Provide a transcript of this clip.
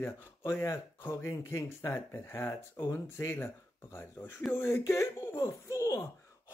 Euer Coggin Kings Knight mit Herz und Seele. Bereitet euch für euer Game Over vor.